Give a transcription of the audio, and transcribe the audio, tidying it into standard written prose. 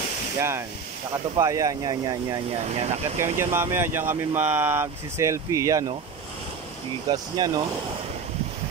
Yan. Saka to pa, yan, yan, yan, yan, yan, yan. Akit kami dyan mamaya, dyan kami mag-selfie, yan, no. Tigas niya, no.